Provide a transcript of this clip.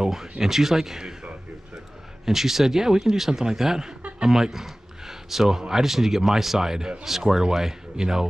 And she's like, and she said, yeah, we can do something like that. I'm like, so I just need to get my side squared away, you know.